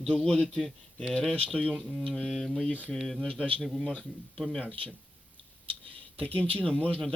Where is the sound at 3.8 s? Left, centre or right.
Left.